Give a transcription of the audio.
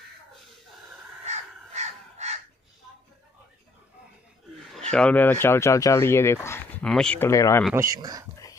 चल बेटा चल चल चल। ये देखो मुश्क ले रहा है, मुश्क।